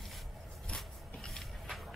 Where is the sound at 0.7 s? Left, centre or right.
Centre.